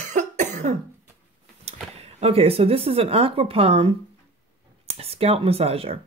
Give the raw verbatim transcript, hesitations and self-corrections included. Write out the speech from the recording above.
Okay, so this is an Aquapalm scalp massager.